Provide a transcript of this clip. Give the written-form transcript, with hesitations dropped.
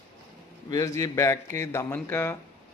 Viewers, ये back के दामन का।